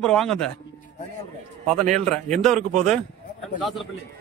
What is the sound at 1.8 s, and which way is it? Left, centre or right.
Speech, centre.